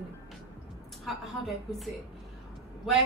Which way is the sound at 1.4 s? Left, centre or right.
Centre.